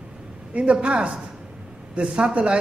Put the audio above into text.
In the past, the satellite